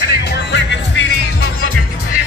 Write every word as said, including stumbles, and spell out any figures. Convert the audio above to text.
That nigga work records, C Ds, motherfucking.